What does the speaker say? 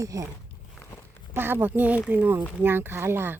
แท้ ปลาบักใหญ่พี่น้อง ย่างขาลาก